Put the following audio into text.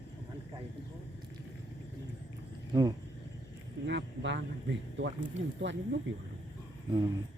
มันไก่กันโทษ งับบางกันไปตัวมันยังตัวยุบๆอยู่ อืม